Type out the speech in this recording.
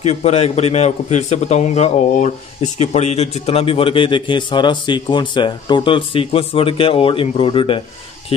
के ऊपर है, एक बारी मैं आपको फिर से बताऊंगा। और इसके ऊपर ये जो जितना भी वर्क है ये देखें, सारा सीक्वेंस है, total sequence work है और एम्ब्रॉयडर्ड है। ठीक।